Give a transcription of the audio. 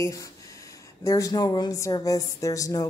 There's no room service. There's no